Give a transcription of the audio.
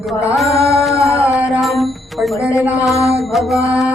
Tukaram Pandharinath भगवान.